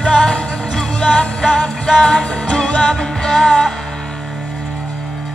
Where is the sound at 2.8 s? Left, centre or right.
Centre.